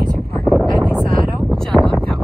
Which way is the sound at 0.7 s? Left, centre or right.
Centre.